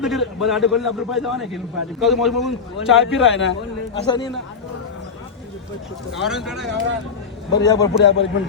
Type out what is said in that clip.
बरं, आडे कोणी आपलं रुपये जावा नाही की रुपये का म्हणून चाय पी राय ना, असं नाही ना. बरं या, बरं पुढे या, बरं एक मिनिट.